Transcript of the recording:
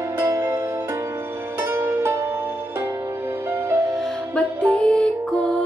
Ba't di ko